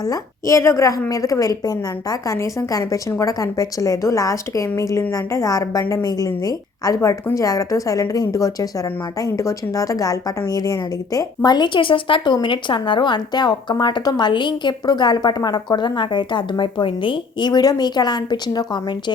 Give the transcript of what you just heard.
వల్ల ఏదో గ్రహం మీదకి వెళ్ళిపోయిందంట. కనీసం కనిపించని కూడా కనిపించలేదు. లాస్ట్కి ఏం మిగిలిందంటే దారబండే మిగిలింది. అది పట్టుకుని జాగ్రత్తగా సైలెంట్గా ఇంటికి వచ్చేసారనమాట. ఇంటికి వచ్చిన తర్వాత గాలిపటం ఏది అని అడిగితే మళ్ళీ చేసేస్తా 2 minutes అన్నారు. అంతే, ఆ ఒక్క మాటతో మళ్ళీ ఇంకెప్పుడు గాలిపటం అడగకూడదని నాకైతే అర్థమైపోయింది. ఈ వీడియో మీకు ఎలా అనిపించిందో కామెంట్ చేయండి.